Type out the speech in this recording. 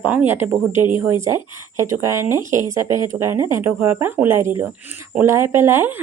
পাওঁ, ইয়াতে বহুত দেৰি হৈ যায়। সেইটো কাৰণে সেই হিচাপে সেইটো কাৰণে তেহেঁতৰ ঘৰৰ পৰা ওলাই দিলোঁ। ওলাই পেলাই।